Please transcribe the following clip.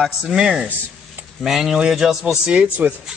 Locks and mirrors. Manually adjustable seats with